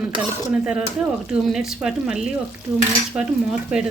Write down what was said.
కలుపుకున్న తర్వాత ఒక 2 మినిట్స్ పాటు, మళ్ళీ ఒక 2 మినిట్స్ పాటు మూత.